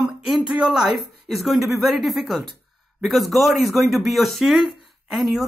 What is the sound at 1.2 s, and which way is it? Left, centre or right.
Speech, centre.